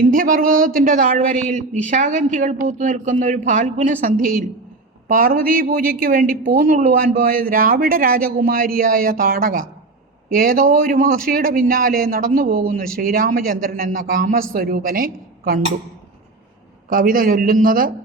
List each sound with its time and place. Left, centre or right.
0.1 s a woman's voice: right
5.0 s a woman's voice: right
16.9 s a woman's voice: right